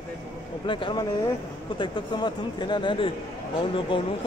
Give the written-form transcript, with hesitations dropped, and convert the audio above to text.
Offline karmani kutai tok toma thum thena na di. Baulu baulu.